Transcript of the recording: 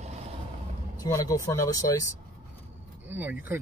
Do you want to go for another slice? No, you could.